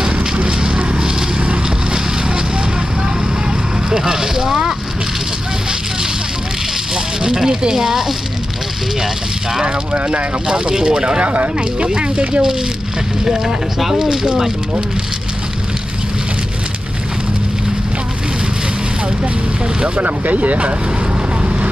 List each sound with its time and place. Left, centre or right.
0.5 s a sound: right
3.9 s fire: centre
7.2 s speech: right
9.9 s speech: right
10.6 s speech: right
11.2 s speech: right
11.8 s speech: right
20.0 s speech: right